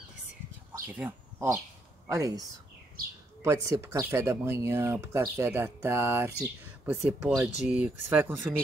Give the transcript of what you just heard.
Descer aqui, ó, quer ver? Ó, olha isso. Pode ser pro café da manhã, pro café da tarde. Você vai consumir.